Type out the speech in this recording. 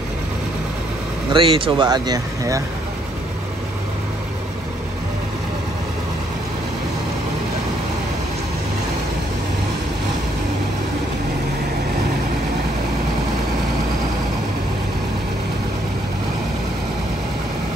Ngeri cobaannya ya.